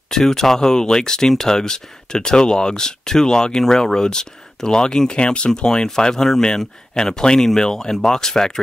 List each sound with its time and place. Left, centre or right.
0.1 s speech: centre